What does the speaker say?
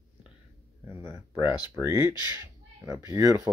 And the brass breech. And a beautiful